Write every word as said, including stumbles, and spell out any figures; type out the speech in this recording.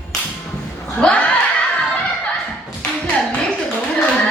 진짜 리액션 너무.